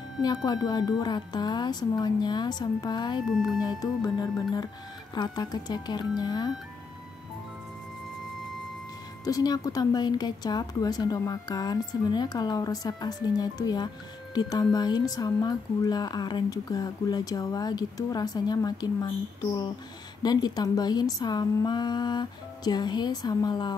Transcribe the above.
Ini aku aduk-aduk rata semuanya sampai bumbunya itu benar-benar rata ke cekernya. Terus ini aku tambahin kecap 2 sendok makan. Sebenarnya kalau resep aslinya itu ya ditambahin sama gula aren juga, gula Jawa gitu, rasanya makin mantul. Dan ditambahin sama jahe sama